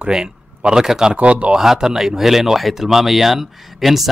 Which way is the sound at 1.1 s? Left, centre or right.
Right.